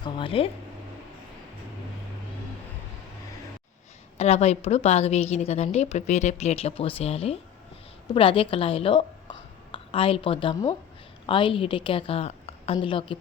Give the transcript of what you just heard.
కావాలి. రవ్వ ఇప్పుడు బాగా వేగింది కదండి. ఇప్పుడు వేరే ప్లేట్లో పోసేయాలి. ఇప్పుడు అదే కళాయిలో ఆయిల్ పోద్దాము. ఆయిల్ హీట్ ఎక్కాక అందులోకి